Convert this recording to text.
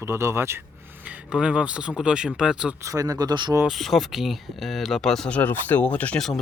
Podładować. Powiem Wam w stosunku do 8P, co fajnego doszło, schowki dla pasażerów z tyłu, chociaż nie są.